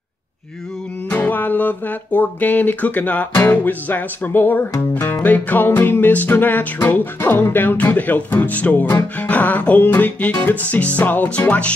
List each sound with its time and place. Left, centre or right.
1.1 s speech: left